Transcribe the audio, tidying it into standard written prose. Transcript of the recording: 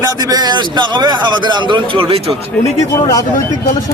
না দিবে, অ্যারেস্ট না হবে, আমাদের আন্দোলন চলবেই চলছে। উনি কি কোনো রাজনৈতিক দলের?